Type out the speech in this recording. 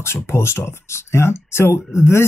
Or post office. Yeah. So this